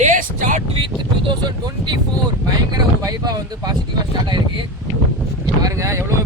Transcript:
Day start with 2024 பயங்கர ஒரு வைபா வந்து பாசிட்டிவா ஸ்டார்ட் ஆயிருக்கு. இங்க பாருங்க எவ்வளோ.